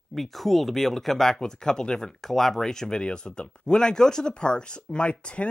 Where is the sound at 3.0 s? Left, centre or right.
Left.